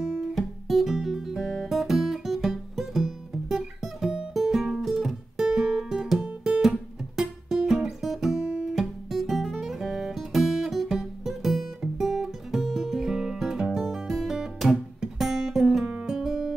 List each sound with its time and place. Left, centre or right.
0.0 s guitar: centre
5.5 s music: centre
8.7 s music: centre
13.7 s guitar: centre
15.9 s music: centre